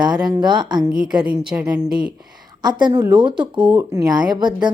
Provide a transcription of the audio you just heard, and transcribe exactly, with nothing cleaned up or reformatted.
ఉదారంగా అంగీకరించాడండి. అతను లోతుకు న్యాయబద్ధంగా.